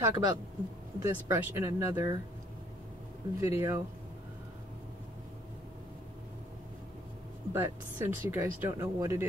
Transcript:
Talk about this brush in another video, but since you guys don't know what it